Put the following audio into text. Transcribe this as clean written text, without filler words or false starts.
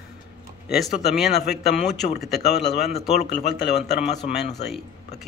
Esto también afecta mucho porque te acabas las bandas, todo lo que le falta levantar más o menos ahí, para que